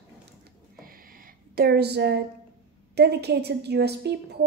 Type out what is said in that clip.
There is a dedicated USB port.